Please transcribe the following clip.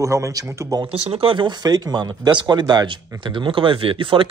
Realmente muito bom. Então você nunca vai ver um fake, mano, dessa qualidade, entendeu? Nunca vai ver. E fora que